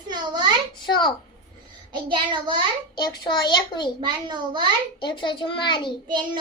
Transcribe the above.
નો વર્ગ 100. 11નો વર્ગ 121. 12નો વર્ગ 144. 13નો.